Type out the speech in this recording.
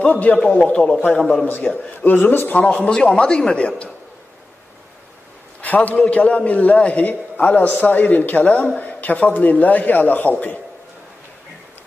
Deyapti Alloh taolo payg'ambarimizga. O'zimiz panohimizga olmadikmi deyapti. Fadlu kalamillahi ala sairil kalam ka fadlillahi ala xalqi.